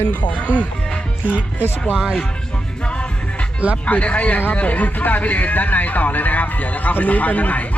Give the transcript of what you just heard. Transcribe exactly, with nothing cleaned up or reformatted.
เป็นของ P S Y Rabbit เดี๋ยวใครอยาก นะครับผม เจอพี่ต้าพี่เลนด้านในต่อเลยนะครับ เดี๋ยวจะเข้าไป อันนี้เป็น สัมภาษณ์ด้านใน